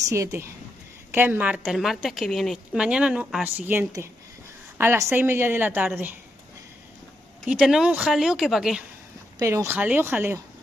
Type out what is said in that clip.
7, que es martes, el martes que viene. Mañana no, al siguiente, a las 6:30 de la tarde. Y tenemos un jaleo que pa' qué, pero un jaleo, jaleo.